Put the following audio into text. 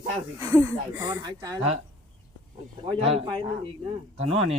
ทางสิได้ ถอนหายใจแล้ว บ่ยังไปนั่นอีกนะ ถ้านอนนี่